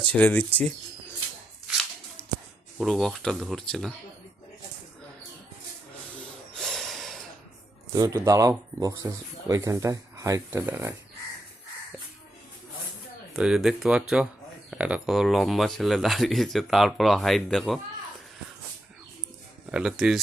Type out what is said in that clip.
ছেড়ে দিচ্ছি, পুরো বক্সটা ধরছে না। তুমি একটু দাঁড়াও, বক্সের ওইখানটায় হাইটটা দেখায়। তো এই যে দেখতে পাচ্ছ, একটা কত লম্বা ছেলে দাঁড়িয়েছে, তারপরও হাইট দেখো, একটা 30।